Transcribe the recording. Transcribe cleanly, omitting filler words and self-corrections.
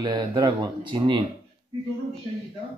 Dragon تنين.